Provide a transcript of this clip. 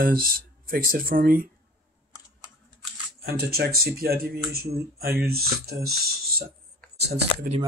Has fixed it for me. And to check CPI deviation, I use this sensitivity map.